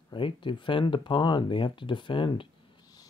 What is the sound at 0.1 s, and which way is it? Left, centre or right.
Speech, centre.